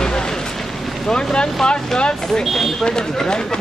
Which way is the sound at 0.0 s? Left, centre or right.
Centre.